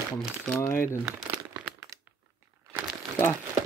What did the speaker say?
On the side and stuff.